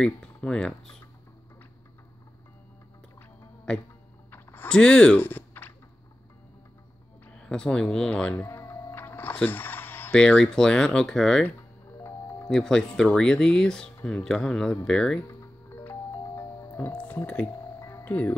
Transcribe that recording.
Plants. I do! That's only one. It's a berry plant, okay. Need to play three of these? Do I have another berry? I don't think I do.